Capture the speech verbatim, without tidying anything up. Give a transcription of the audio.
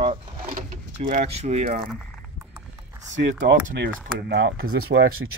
To actually um, see if the alternator is putting out, because this will actually